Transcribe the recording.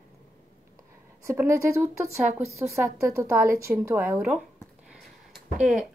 Se prendete tutto c'è questo set totale 100 euro e